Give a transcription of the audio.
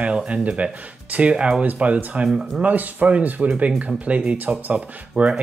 Tail end of it. 2 hours by the time most phones would have been completely topped up. We're at